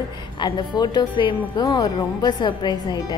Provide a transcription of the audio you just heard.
அந்த ஃபோட்டோ ஃப்ரேமுக்கும் அவர் ரொம்ப சர்ப்ரைஸ் ஆகிட்டார்.